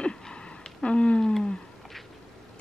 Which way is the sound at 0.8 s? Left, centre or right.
Left.